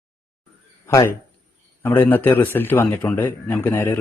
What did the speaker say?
Hi, നമ്മുടെ ഇന്നത്തെ result വന്നിട്ടുണ്ട്. നമുക്ക് നേരെ.